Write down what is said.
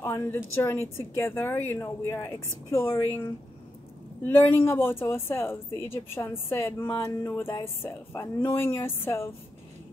On the journey together, you know, we are exploring, learning about ourselves. The Egyptians said, "Man, know thyself." And knowing yourself